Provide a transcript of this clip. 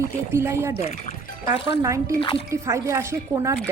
Tilaiya dam. তারপর 1955-এ আসে কোনার।